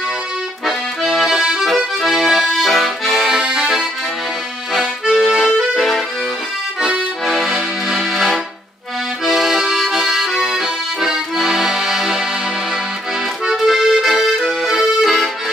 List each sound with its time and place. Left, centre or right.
0.7 s accordion: centre
3.3 s accordion: centre
5.2 s accordion: centre
7.2 s accordion: centre
13.5 s accordion: centre